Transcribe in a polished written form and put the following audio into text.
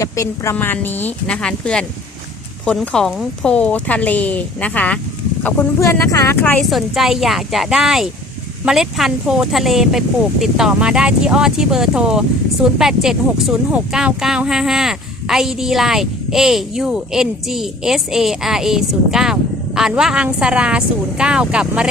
จะเป็นประมาณนี้นะคะเพื่อน ผลของโพทะเลนะคะ ขอบคุณเพื่อนนะคะ ใครสนใจอยากจะได้ เมล็ดพันธุ์โพทะเลไปปลูกติดต่อมาได้ที่อ้อที่เบอร์โทร 0876069955 ID Line AUNGSARA 09อ่านว่าอังสรา 09 กับเม